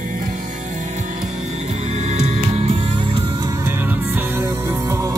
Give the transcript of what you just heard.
And I'm said it before.